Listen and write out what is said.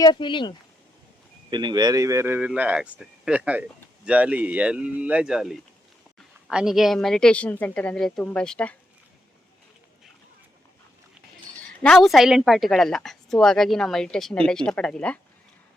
Your feeling? Feeling very very relaxed, jolly, ಎಲ್ಲ ಜಾಲಿ. ಅವನಿಗೆ meditation centre ಅಂದರೆ ತುಂಬ ಇಷ್ಟ. ನಾವು ಸೈಲೆಂಟ್ ಪಾರ್ಟಿಗಳಲ್ಲ, ಸೊ ಹಾಗಾಗಿ ನಾವು ಮೆಡಿಟೇಷನ್ ಎಲ್ಲ ಇಷ್ಟಪಡೋದಿಲ್ಲ.